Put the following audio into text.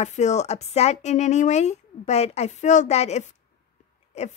Feel upset in any way, but I feel that if